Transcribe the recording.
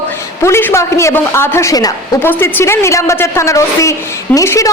Police বাহিনী এবং আধা সেনা। উপস্থিত ছিলেন নিলামবাজার থানার ওসি নিশির।